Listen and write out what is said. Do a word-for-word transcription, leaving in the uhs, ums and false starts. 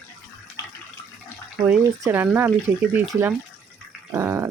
হয়ে এসছে রান্না, আমি ঢেকে দিয়েছিলাম।